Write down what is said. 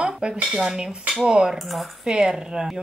Poi questi vanno in forno per più o